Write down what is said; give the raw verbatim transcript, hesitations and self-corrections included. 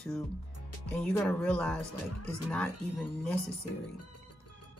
And you're gonna realize like it's not even necessary.